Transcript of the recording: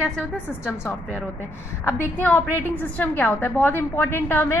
कैसे होते हैं? सिस्टम सॉफ्टवेयर होते हैं। अब देखते हैं ऑपरेटिंग सिस्टम क्या होता है। बहुत इंपॉर्टेंट टर्म है।